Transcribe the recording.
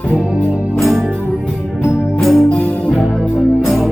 (no speech)